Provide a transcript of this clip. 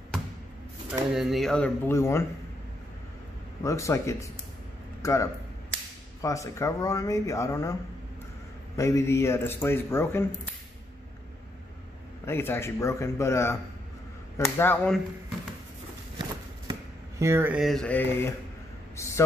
And then the other blue one. Looks like it's got a plastic cover on it, maybe. I don't know. Maybe the display's broken. I think it's actually broken, but there's that one. Here is a